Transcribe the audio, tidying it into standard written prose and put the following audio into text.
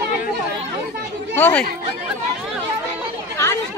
हो होय.